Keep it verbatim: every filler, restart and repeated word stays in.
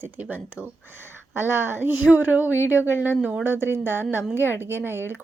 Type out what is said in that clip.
ಸ್ಥಿತಿ ಬಂತು. ಅಲ್ಲ, ಇವರು ವೀಡಿಯೋಗಳನ್ನ ನೋಡೋದ್ರಿಂದ ನಮಗೆ ಅಡುಗೆನ ಹೇಳ್ಕೊ.